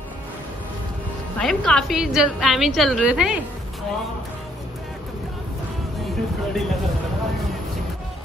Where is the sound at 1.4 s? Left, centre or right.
Centre.